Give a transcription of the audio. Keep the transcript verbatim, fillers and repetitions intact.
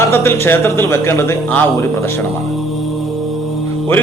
യഥാർത്ഥത്തിൽ ക്ഷേത്രത്തിൽ വെക്കേണ്ടത് ആ ഒരു പ്രദക്ഷിണമാണ്. ഒരു.